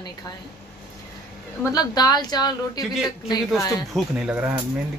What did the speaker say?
नहीं खाए, मतलब दाल चावल रोटी अभी तक नहीं क्योंकि दोस्तों भूख नहीं लग रहा है, मेनली।